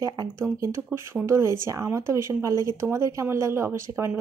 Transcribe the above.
একদম কিন্তু খুব সুন্দর হয়েছে। আমার তো ভীষণ ভালো লাগে। তোমাদের কেমন লাগলো অবশ্যই কমেন্ট।